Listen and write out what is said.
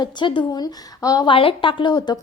स्वच्छ धुवून वाळत टाकलं होतं.